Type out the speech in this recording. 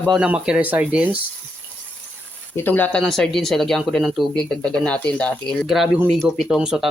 Sabaw ng mackerel sardines. Itong lata ng sardines ay lagyan ko din ng tubig. Dagdagan natin dahil grabe humigop itong.